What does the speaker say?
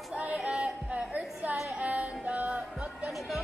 Earthside and what ganito?